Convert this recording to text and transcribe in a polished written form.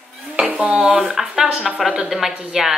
Λοιπόν, αυτά όσον αφορά το ντεμακιγιάζ.